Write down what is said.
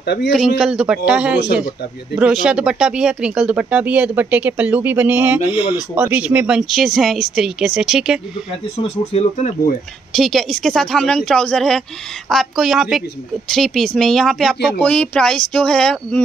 Crinkle दुपट्टा है, ब्रोशिया दुपट्टा भी है, क्रिंकल दुपट्टा भी है, दुपट्टे के पल्लू भी बने हैं और बीच में बंचेस हैं इस तरीके से, ठीक है। जो 3500 में सूट सेल होते हैं ना वो है, ठीक है। इसके साथ हम रंग ट्राउज़र है आपको यहाँ पे 3 पीस में। यहाँ पे आपको कोई प्राइस जो है।